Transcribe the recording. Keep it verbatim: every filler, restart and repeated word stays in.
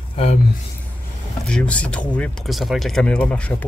Euh, j'ai aussi trouvé pour que ça fasse que la caméra marchait pas.